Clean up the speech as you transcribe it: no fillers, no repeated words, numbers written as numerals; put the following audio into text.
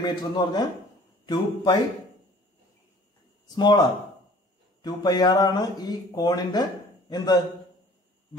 Metre എന്ന് പറഞ്ഞാൽ 2 pi small r, 2 pi r ആണ് ഈ കോണിന്റെ എന്ത്?